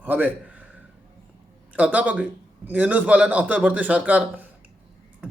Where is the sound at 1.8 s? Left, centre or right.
Right.